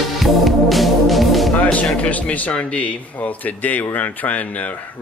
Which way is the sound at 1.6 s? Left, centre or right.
Left.